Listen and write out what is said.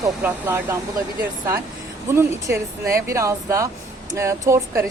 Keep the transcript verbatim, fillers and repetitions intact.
Topraklardan bulabilirsen bunun içerisine biraz da e, torf karışımı.